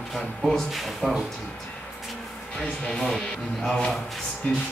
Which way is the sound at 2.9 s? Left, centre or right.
Centre.